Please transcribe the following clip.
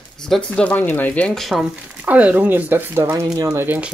Zdecydowanie największą, ale również zdecydowanie nie o największy.